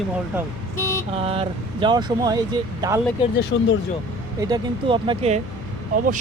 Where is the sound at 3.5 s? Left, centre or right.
Left.